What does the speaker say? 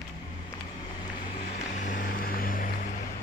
(no speech)